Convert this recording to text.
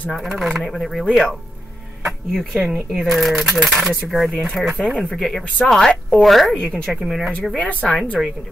Not going to resonate with every Leo. You can either just disregard the entire thing and forget you ever saw it, or you can check your moon, rising, or Venus signs, or you can do